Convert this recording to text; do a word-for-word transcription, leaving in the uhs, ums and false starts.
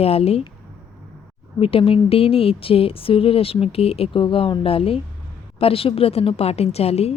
Vitamin డిని ఇచ్చే సూర్యరశ్మికి ఎక్కువగా ఉండాలి. పరిశుభ్రతను పాటించాలి.